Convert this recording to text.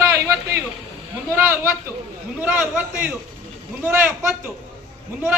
55, 360, 365, 370, 300.